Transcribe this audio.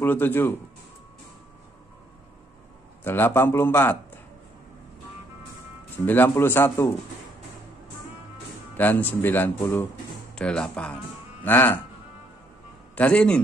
7, 84, 91, dan 98. Nah, dari ini.